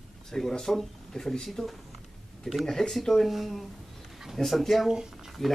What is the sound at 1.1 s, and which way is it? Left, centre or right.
Speech, centre.